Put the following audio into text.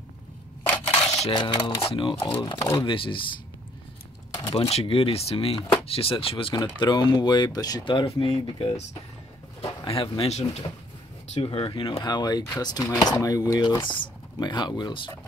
Shells, you know, all of this is a bunch of goodies to me. She said she was gonna throw them away, but she thought of me because I have mentioned to her, you know, how I customize my wheels, my Hot Wheels.